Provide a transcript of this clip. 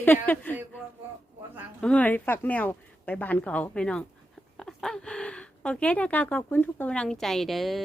เฮ้ยฟักแมวไปบ้านเขาพี่น้อง โอเคนะคะขอบคุณทุกกำลังใจเด้อ